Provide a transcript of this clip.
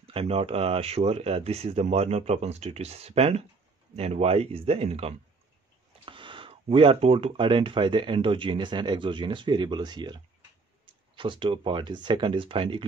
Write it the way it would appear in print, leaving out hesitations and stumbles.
I'm not sure. This is the marginal propensity to spend and Y is the income. We are told to identify the endogenous and exogenous variables here. First part is, second is find.